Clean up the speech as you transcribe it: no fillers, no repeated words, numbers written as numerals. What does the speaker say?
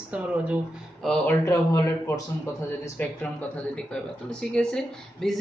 ତମର ଯେଉଁ ultra violet portion କଥା ଯଦି, ସ୍ପେକ୍ଟ୍ରମ୍ କଥା ଯଦି କହିବା, ତାହେଲେ ସେ କେସ୍ରେ।